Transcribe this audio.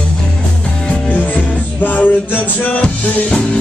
Is this my redemption day?